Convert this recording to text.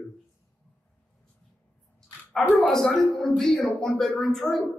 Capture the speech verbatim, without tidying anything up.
I realized I didn't want to be in a one-bedroom trailer.